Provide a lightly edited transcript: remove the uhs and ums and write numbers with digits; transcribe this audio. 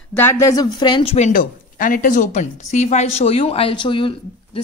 That there's a French window and it is opened. See, if I show you, I'll show you.